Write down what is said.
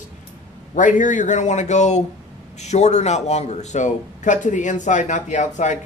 Right here, you're going to want to go shorter, not longer. So cut to the inside, not the outside.